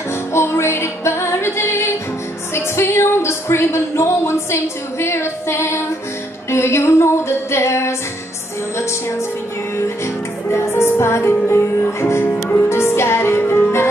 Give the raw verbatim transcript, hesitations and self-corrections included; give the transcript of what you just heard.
Already buried deep, six feet on the screen, but no one seemed to hear a thing. Do you know that there's still a chance for you? 'Cause there's a spark in you. You just got it.